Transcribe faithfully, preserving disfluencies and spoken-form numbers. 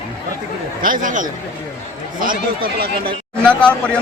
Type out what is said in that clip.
काय सांगाल? सात दिवस तपला. संध्याकाळपर्यंत.